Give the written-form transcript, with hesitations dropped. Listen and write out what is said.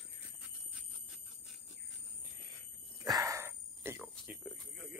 哎呦。